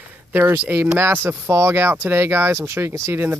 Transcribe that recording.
There's a massive fog out today, guys. I'm sure you can see it in the